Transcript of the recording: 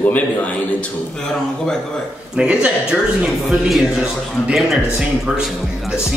Well, maybe I ain't in tune. Wait, hold on, go back, go back. Like, it's that Jersey and Philly is just damn near the same person, man. The same.